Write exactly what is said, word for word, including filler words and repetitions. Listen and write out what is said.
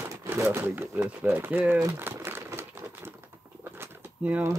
Definitely get this back in. You know,